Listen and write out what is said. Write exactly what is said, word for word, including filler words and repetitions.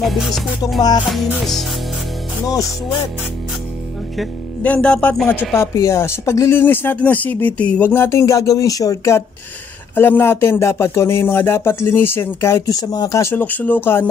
Mabilis po itong makakalinis. No sweat. Okay. Then dapat mga chupapi, ah, sa paglilinis natin ng C V T, wag natin gagawin shortcut. Alam natin dapat kung ano yung mga dapat linisin kahit yung sa mga kasulok-sulukan.